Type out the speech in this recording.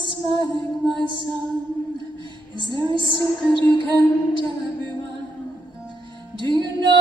Smiling, my son? Is there a secret you can tell everyone? Do you know?